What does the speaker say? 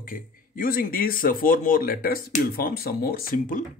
Okay, using these four more letters, we will form some more simple